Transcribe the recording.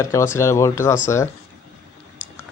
ক্যাপাসিটারের ভোল্টেজ আছে।